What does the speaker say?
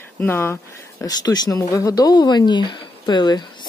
На штучному вигодовуванні, пили.